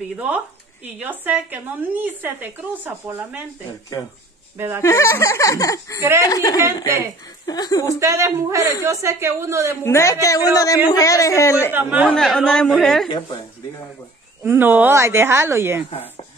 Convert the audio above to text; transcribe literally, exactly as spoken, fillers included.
Olvidó y yo sé que no ni se te cruza por la mente. ¿El qué? ¿Verdad que no? ¿Creen, mi gente? Ustedes mujeres, yo sé que uno de mujeres. No es que uno de mujeres es el, una, uno de mujeres. ¿Qué, pues? Dígame, pues. No, ay, déjalo, ya.